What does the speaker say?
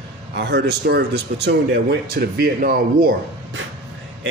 I heard a story of this platoon that went to the Vietnam War.